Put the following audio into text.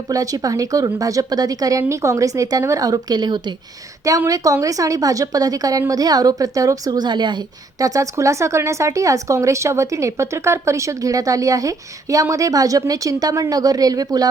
पुलाची पाहणी करून भाजप पदाधिकाऱ्यांनी काँग्रेस नेत्यांवर आरोप केले होते. त्यामुळे काँग्रेस आणि भाजप पदाधिकाऱ्यांमध्ये आरोप प्रत्यारोप सुरू झाले आहे. त्याचाच खुलासा करण्यासाठी आज काँग्रेसच्या वतीने पत्रकार परिषद घेण्यात आली आहे. यामध्ये भाजपने चिंतामण नगर रेल्वे पुला.